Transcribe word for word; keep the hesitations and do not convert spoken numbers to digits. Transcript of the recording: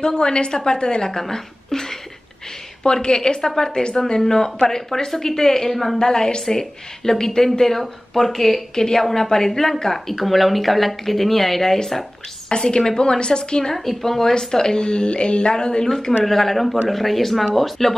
Pongo en esta parte de la cama. Porque esta parte es donde no... Por eso quité el mandala ese, lo quité entero porque quería una pared blanca y como la única blanca que tenía era esa, pues... Así que me pongo en esa esquina y pongo esto, el, el aro de luz que me lo regalaron por los Reyes Magos. Lo